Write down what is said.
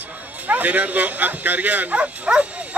Gerardo Apcarian.